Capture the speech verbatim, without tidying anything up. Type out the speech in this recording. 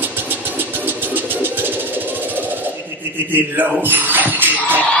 Get low.